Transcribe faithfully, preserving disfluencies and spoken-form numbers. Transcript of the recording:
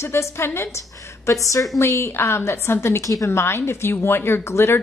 To this pendant, but certainly um, that's something to keep in mind if you want your glitter.